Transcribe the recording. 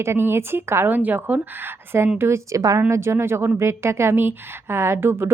এটা নিয়েছি, কারণ যখন স্যান্ডউইচ বানানোর জন্য যখন ব্রেডটাকে আমি